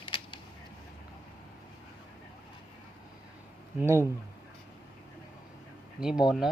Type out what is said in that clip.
1นี่บนนะ